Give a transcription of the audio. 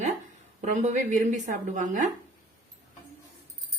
ரொம்பவே விரும்பி சாப்பிடுவாங்க.